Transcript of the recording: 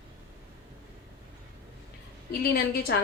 ಇಲ್ಲಿ ನನಗೆ ಚಾನಲ್.